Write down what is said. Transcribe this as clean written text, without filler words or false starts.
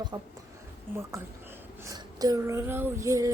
ครับ มากัน เดี๋ยวเราเย